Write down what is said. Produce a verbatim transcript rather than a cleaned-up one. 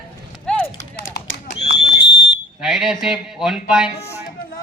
Raider safe one point.